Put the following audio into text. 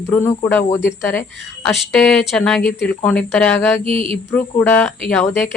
ಇಬ್ಬರೂ ಕೂಡ ಓದಿರ್ತಾರೆ, ಅಷ್ಟೇ ಚೆನ್ನಾಗಿ ತಿಳ್ಕೊಂಡಿರ್ತಾರೆ. ಹಾಗಾಗಿ ಇಬ್ಬರು ಕೂಡ ಯಾವುದೇ.